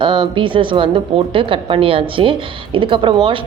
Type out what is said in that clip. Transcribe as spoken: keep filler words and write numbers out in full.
Pieces வந்து போட்டு cut பண்ணியாச்சு. இதுக்கப்புறம் வாஷ்.